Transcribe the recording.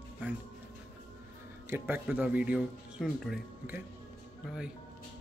And get back to the video soon today. Okay, bye.